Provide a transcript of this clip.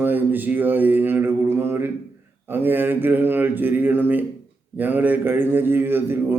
മിശിഹായെ, ഞങ്ങളുടെ കുടുംബങ്ങളിൽ അങ്ങേ അനുഗ്രഹങ്ങൾ ചൊരിയണമേ. ഞങ്ങളെ കഴിഞ്ഞ ജീവിതത്തിൽ.